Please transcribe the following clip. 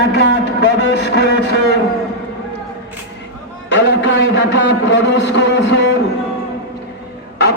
ডাকাত প্রবেশ করেছে, এলাকায় ডাকাত প্রবেশ করেছে।